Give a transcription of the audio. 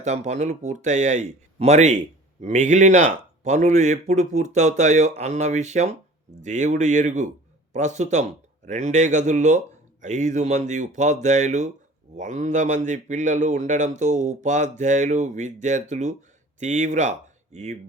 పనులు పూర్తయ్యాయి. మరి మిగిలిన పనులు ఎప్పుడు పూర్తవుతాయో అన్న విషయం దేవుడు ఎరుగు. ప్రస్తుతం రెండే గదుల్లో 5 మంది ఉపాధ్యాయులు, 100 మంది పిల్లలు ఉండడంతో ఉపాధ్యాయులు, విద్యార్థులు తీవ్ర.